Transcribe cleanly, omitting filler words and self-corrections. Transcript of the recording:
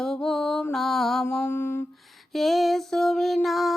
நாமும் இயேசுவின்.